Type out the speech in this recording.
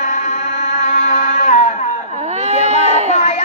देवा.